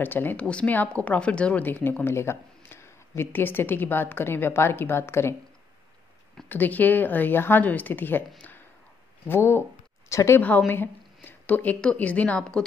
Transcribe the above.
चलें तो उसमें आपको प्रॉफिट ज़रूर देखने को मिलेगा। वित्तीय स्थिति की बात करें, व्यापार की बात करें तो देखिए यहाँ जो स्थिति है वो छठे भाव में है। तो एक तो इस दिन आपको।